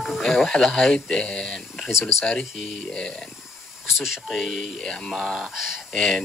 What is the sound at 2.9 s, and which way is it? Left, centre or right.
Speech, centre.